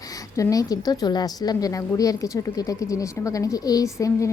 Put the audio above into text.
জন্যই কিন্তু চলে আসছিলাম যে না গুড়িয়ার কিছু টুকিটাকি জিনিস নেবো, কেন কি এই সেম জিনিস।